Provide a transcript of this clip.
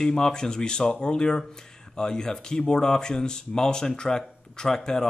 Same options we saw earlier. You have keyboard options, mouse and trackpad